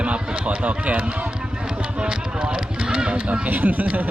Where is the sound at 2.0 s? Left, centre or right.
Right.